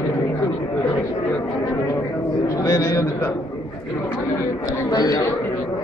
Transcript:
Nena, ahí dónde está.